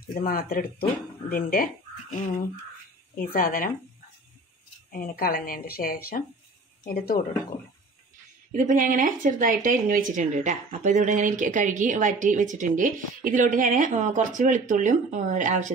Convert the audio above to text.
ഇത് മാത്രം എടുത്തു. ഇതിന്റെ ഈ സാധനം ഇങ്ങനെ കളഞ്ഞതിന്റെ ശേഷം ഇതിന്റെ തോടെടുക്കുള്ളൂ. ഇതിപ്പോൾ ഞാൻ ഇങ്ങനെ ചെറുതായിട്ട് അരിഞ്ഞു വെച്ചിട്ടുണ്ട് കേട്ടോ. അപ്പോൾ ഇതിവിടെ ഇങ്ങനെ കഴുകി വറ്റി വെച്ചിട്ടുണ്ട്. ഇതിലോട്ട് ഞാൻ കുറച്ച് വെളുത്തുള്ളിയും ആവശ്യത്തിന്.